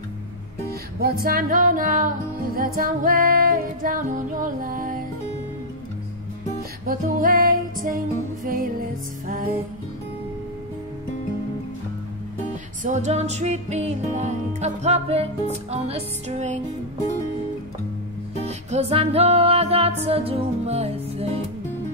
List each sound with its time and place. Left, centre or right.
1.0 s music: right
6.9 s music: right
9.3 s music: right
12.8 s music: right
18.4 s music: right